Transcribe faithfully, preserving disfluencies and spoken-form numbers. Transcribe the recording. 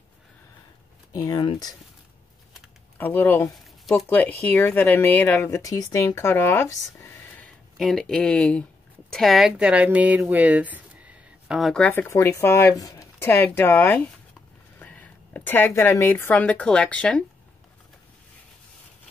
And a little booklet here that I made out of the tea stain cutoffs, and a tag that I made with uh, Graphic forty-five tag die, a tag that I made from the collection.